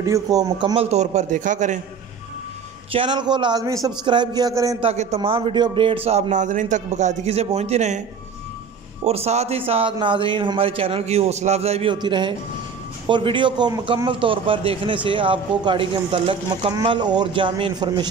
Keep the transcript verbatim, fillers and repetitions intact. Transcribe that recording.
Video को मुकम्मल तौर पर देखा करें। चैनल को लाजमी सब्सक्राइब किया करें ताकि तमाम वीडियो अपडेट्स आप नाजरीन तक बाकायदगी से पहुंचती रहें और साथ ही साथ नाजरीन हमारे चैनल की हौसला अफजाई भी होती रहे और वीडियो को मुकम्मल तौर पर देखने से आपको गाड़ी के मुतल्लिक मुकम्मल और जामे इन्फॉर्मेशन।